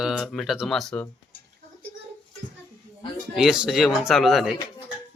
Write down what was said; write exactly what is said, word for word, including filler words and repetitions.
मिठाचं मास. येस, जेवण चालू झालंय.